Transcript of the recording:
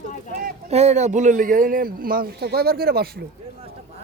এটা ভুলের লিগে এনে মাছটা কয়বার করে বাসলো?